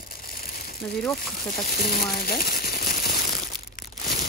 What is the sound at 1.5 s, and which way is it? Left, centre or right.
Speech, left.